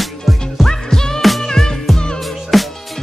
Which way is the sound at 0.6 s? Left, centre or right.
Centre.